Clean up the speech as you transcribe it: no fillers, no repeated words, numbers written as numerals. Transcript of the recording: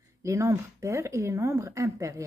Les nombres pairs et les nombres impairs.